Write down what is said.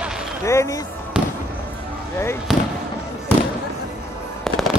Denis. De aici.